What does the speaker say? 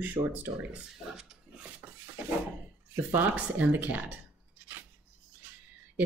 Short stories. The Fox and the Cat. It